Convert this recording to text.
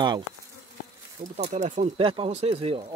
Vou botar o telefone perto para vocês verem, ó.